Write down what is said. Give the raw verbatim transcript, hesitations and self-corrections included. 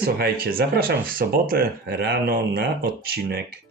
Słuchajcie, zapraszam w sobotę rano na odcinek.